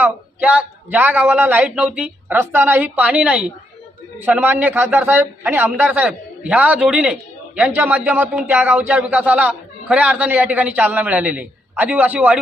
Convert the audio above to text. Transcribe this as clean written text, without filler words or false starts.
त्या ज्या गावाला लाईट नव्हती, रस्ता नाही, पाणी नाही, सन्मान्य खासदार साहेब आणि आमदार साहेब ह्या जोडीने यांच्या माध्यमातून त्या गावच्या विकासाला खऱ्या अर्थाने या ठिकाणी चालना मिळालेली आहे. आदिवासी वाडी.